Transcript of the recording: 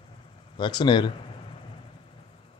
Vaccinator.